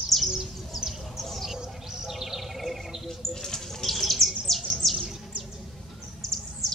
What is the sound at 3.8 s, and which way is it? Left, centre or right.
Bird, centre.